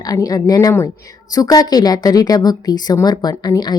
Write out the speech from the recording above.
आणि अज्ञानामुळे चुका केल्या तरी त्या भक्ती, समर्पण आणि